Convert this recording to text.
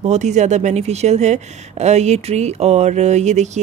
बहुत ही ज़्यादा बेनिफिशियल है ये ट्री। और ये देखिए।